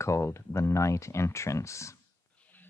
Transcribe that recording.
Called The Night Entrance.